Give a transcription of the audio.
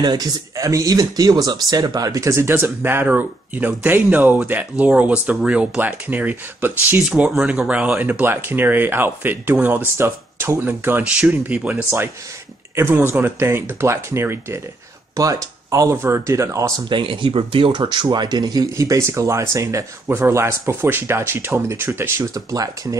Because, I mean, even Thea was upset about it because it doesn't matter, you know, they know that Laura was the real Black Canary, but she's running around in the Black Canary outfit, doing all this stuff, toting a gun, shooting people, and it's like everyone's going to think the Black Canary did it. But Oliver did an awesome thing, and he revealed her true identity. He basically lied, saying that with her last, before she died, she told me the truth that she was the Black Canary.